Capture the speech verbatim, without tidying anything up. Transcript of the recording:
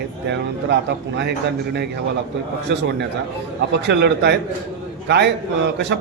त्यानंतर आता पुन्हा एकदा निर्णय घ्यावा लागतोय पक्ष सोडण्याचा. अपक्ष लढतायत. काय अ, कशा?